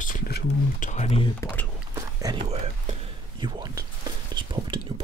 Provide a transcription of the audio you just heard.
Just a little tiny bottle anywhere you want. Just pop it in your